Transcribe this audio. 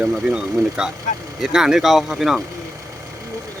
ดิมแล้วพี่น้อง มื้อนี้ก็เฮ็ดงานคือเก่าครับพี่น้อง